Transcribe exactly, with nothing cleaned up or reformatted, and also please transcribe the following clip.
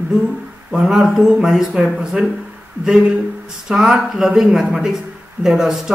Do one or two magic square puzzle, they will start loving mathematics. They will start.